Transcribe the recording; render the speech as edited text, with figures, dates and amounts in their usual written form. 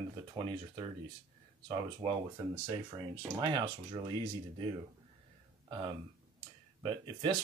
Into the 20s or 30s. So I was well within the safe range. So my house was really easy to do. But if this